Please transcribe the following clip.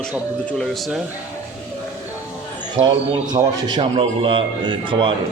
সব কিছু চলে গেছে। ফলমূল খাওয়ার শেষে আমরা ওগুলা খাবার।